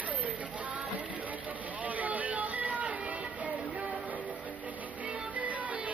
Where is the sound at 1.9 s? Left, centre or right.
Right.